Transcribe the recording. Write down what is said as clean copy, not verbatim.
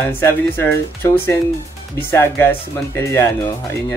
Sabi ni Sir Chosen Bisagas Montellano, ayun.